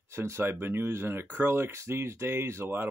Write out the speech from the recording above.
Since I've been using acrylics these days, a lot of